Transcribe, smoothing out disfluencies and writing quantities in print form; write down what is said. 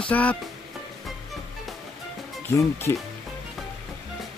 した。元気。